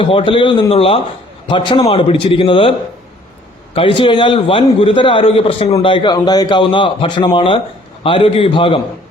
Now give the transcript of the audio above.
ഹോട്ടലുകളിൽ നിന്നുള്ള ഭക്ഷണമാണ് പിടിച്ചിരിക്കുന്നത്. കഴിച്ചു കഴിഞ്ഞാൽ വൻ ഗുരുതര ആരോഗ്യ പ്രശ്നങ്ങൾ ഉണ്ടായേക്കാവുന്ന ഭക്ഷണമാണ്. ആരോഗ്യ വിഭാഗം.